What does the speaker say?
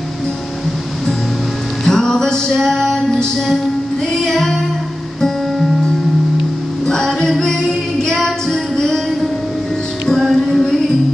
All the sadness in the air. Why did we get to this? Why did we?